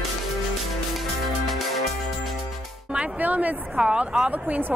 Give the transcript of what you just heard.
My film is called All the Queen's